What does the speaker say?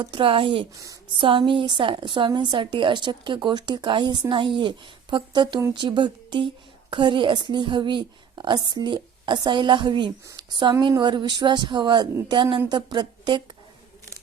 आहे. स्वामींसाठी अशक्य गोष्टी काहीच नाहीये. फक्त तुमची भक्ती खरी असायला हवी. स्वामींवर विश्वास हवा. त्यानंतर प्रत्येक.